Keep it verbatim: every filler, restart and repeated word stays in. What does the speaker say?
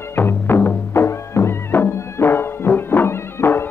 (no speech)